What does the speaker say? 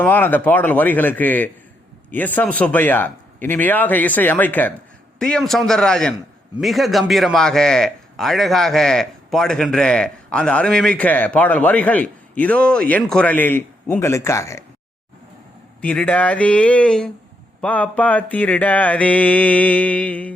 அந்த பாடல் வரிகளுக்கு எஸ்.எம். சுப்பையா இனிமையாக இசை அமைக்க, டி.எம். சௌந்தரராஜன் மிக கம்பீரமாக அழகாக பாடுகின்ற அந்த அருமைமிக்க பாடல் வரிகள் இதோ என் குரலில் உங்களுக்காக. திருடாதே பாப்பா திருடாதே.